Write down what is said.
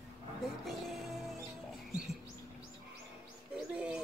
Bebe! Bebe!